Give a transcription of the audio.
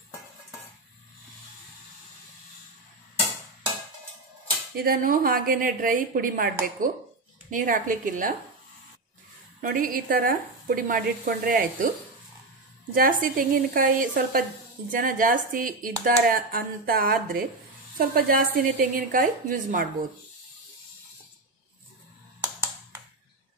ಇದನ್ನು ಹಾಗೇನೆ ಡ್ರೈ ಪುಡಿ ಮಾಡಬೇಕು, ನೀರು ಹಾಕ್ಲಿಕ್ಕಿಲ್ಲ. ನೋಡಿ, ಈ ಥರ ಪುಡಿ ಮಾಡಿಟ್ಕೊಂಡ್ರೆ ಆಯಿತು. ಜಾಸ್ತಿ ತೆಂಗಿನಕಾಯಿ ಸ್ವಲ್ಪ ಜನ ಜಾಸ್ತಿ ಇದ್ದಾರೆ ಅಂತ ಆದರೆ ಸ್ವಲ್ಪ ಜಾಸ್ತಿನೇ ತೆಂಗಿನಕಾಯಿ ಯೂಸ್ ಮಾಡ್ಬೋದು.